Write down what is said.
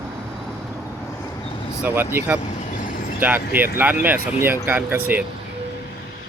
สวัสดีครับ จากเพจร้านแม่สำเนียงการเกษตร